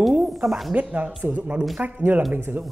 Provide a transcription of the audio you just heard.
Các bạn biết sử dụng nó đúng cách như là mình sử dụng.